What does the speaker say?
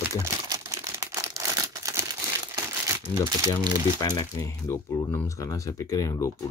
ya. Ini dapat yang lebih pendek nih, 26, karena saya pikir yang 26.